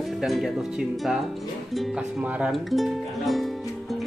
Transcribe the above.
Sedang jatuh cinta, kasmaran.